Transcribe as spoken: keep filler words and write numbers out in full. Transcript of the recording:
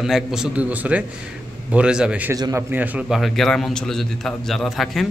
এক বছর দুই বছরে ভরে যাবে। সেজন্য আপনি আসলে গ্রাম অঞ্চলে যদি যারা থাকেন।